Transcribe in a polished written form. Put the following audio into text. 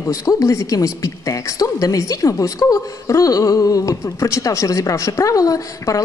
Обов'язково були з якимось підтекстом, де ми з дітьми обов'язково, прочитавши, розібравши правила, паралельно.